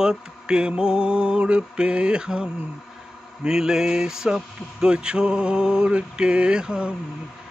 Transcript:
के मोड़ पे हम मिले सबको छोड़ के हम।